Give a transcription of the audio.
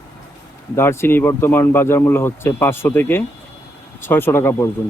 দারচিনি বর্তমান বাজার মূল্য হচ্ছে 500 থেকে 600 টাকা পর্যন্ত।